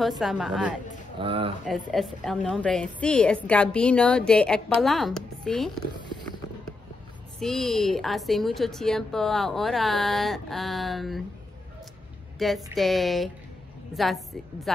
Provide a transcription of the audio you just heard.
Cosa Maat. Es el nombre. Sí, es Gabino de Ekbalam, ¿sí? Sí, hace mucho tiempo ahora, desde.